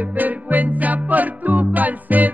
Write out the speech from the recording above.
Vergüenza por tu falsedad.